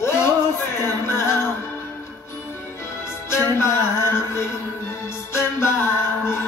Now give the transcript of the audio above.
Oh, stand now. Stand by me. Stand by me.